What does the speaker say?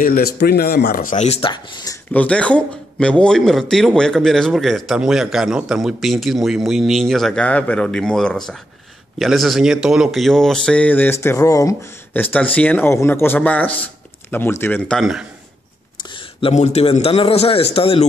El Sprint nada más, raza. Ahí está. Los dejo, me voy, me retiro. Voy a cambiar eso porque están muy acá, ¿no? Están muy pinkies, muy, muy niños acá, pero ni modo, raza. Ya les enseñé todo lo que yo sé de este ROM. Está al 100. Oh, una cosa más. La multiventana. La multiventana, raza, está de lujo.